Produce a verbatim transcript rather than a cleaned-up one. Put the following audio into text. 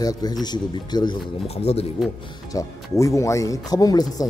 계약도 해주시고 기다려주셔서 너무 감사드리고, 자, 오이공 아이 카본블랙 색상.